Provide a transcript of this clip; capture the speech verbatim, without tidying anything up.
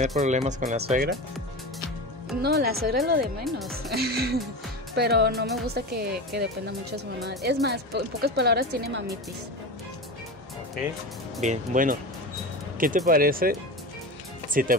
Problemas con la suegra? No, la suegra es lo de menos. Pero no me gusta que, que dependa mucho de su mamá. Es más, en pocas palabras tiene mamitis. Ok. Bien, bueno, ¿qué te parece si te